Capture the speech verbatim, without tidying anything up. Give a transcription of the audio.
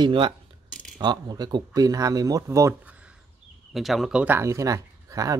Pin các bạn. Đó, một cái cục pin hai mươi mốt vôn. Bên trong nó cấu tạo như thế này, khá là.